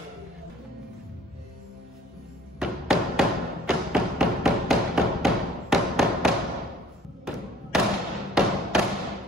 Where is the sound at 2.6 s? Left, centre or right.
Centre.